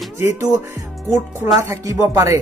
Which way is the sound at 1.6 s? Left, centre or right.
Right.